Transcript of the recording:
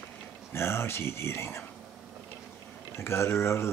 Now she's eating them. I got her out of